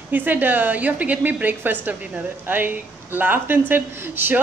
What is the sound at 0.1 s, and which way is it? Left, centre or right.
Speech, right.